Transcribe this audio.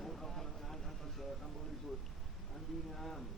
เอาพลังงานอันประเสริฐอันบริสุทธิ์อันดีงาม